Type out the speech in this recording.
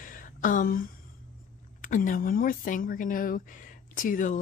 And now one more thing, we're gonna go to the